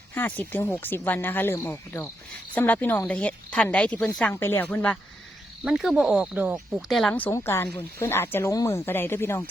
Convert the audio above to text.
50-60 วันนะคะเริ่มออกดอกสำหรับพี่น้องท่านใดที่เพิ่นสั่งไปแล้วเพิ่นว่า มันคือบ่ออกดอกปลูกแต่หลังสงกรานต์พุ่นเพิ่นอาจจะลงมือก็ได้เด้อพี่น้อง